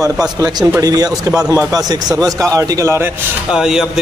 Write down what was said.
हमारे पास कलेक्शन पड़ी हुई है। उसके बाद हमारे पास एक सर्विस का आर्टिकल आ रहा है, ये आप।